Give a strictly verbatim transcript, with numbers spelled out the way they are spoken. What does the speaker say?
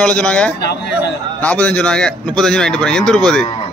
எவ்வளோ சொன்னாங்க? நாற்பத்தஞ்சு சொன்னாங்க. முப்பத்தஞ்சு வாங்கிட்டு போகிறாங்க. எந்த ஊர் போகுது?